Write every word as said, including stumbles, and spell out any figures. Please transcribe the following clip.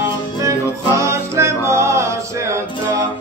מנוחה שלמה שאתה.